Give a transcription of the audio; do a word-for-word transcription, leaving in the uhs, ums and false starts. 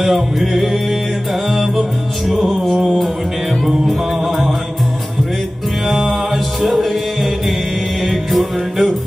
ഭേദവും ശൂന്യവുമായി പ്രത്യാശ എനിക്കുണ്ട്.